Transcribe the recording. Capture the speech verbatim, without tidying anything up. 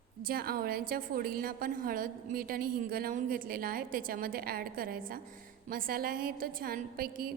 ज्या आवळ्यांच्या फोडींना आपण हळद, मीठ आणि हिंग लावून घेतलेला आहे त्याच्यामध्ये ॲड करायचा. मसाला आहे तो छानपैकी.